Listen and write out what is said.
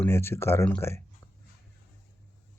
होण्याचे कारण काय?